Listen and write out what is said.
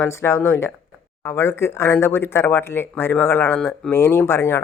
മനസ്സിലാവുന്നുമില്ല. അവൾക്ക് അനന്തപുരി തറവാട്ടിലെ മരുമകളാണെന്ന് മേനിയും പറഞ്ഞു.